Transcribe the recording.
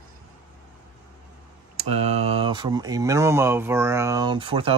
From a minimum of around 4,000.